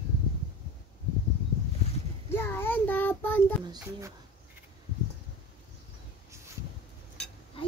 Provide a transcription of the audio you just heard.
Yaenda panda maziwa.